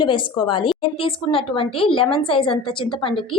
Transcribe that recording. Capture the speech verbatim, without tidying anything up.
వేసుకోవాలి. నేను తీసుకున్నటువంటి లెమన్ సైజ్ అంత చింతపండుకి.